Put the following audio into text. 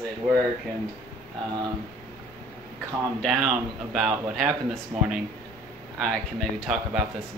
At work and calm down about what happened this morning, I can maybe talk about this a